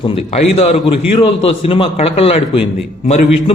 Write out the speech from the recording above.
5-6 హీరోలతో సినిమా కళకళలాడిపోయింది. మరి విష్ణు.